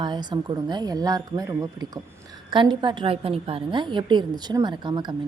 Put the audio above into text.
பாயாசம் கொடுங்க, எல்லாருக்குமே ரொம்ப பிடிக்கும். கண்டிப்பாக ட்ரை பண்ணி பாருங்கள். எப்படி இருந்துச்சுன்னு மறக்காமல் கமெண்ட்.